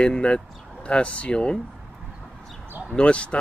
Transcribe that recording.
Natación. No está.